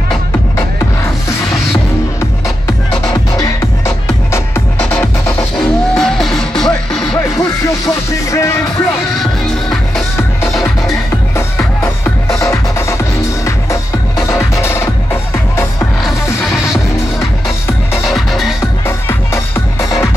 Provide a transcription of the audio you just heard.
Hey, hey, put your fucking hands up.